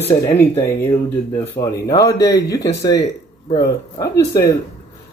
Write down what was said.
Said anything, it would just been funny. Nowadays, you can say, bro, I just say.